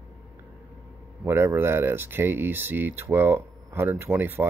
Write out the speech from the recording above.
Whatever that is, KEC 12 125.